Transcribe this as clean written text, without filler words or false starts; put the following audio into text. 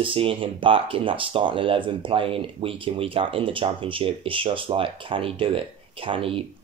Seeing him back in that starting 11, playing week in, week out in the Championship, it's just like, can he do it? Can he